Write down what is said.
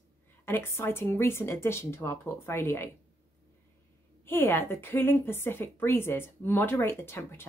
an exciting recent addition to our portfolio. Here, the cooling Pacific breezes moderate the temperature.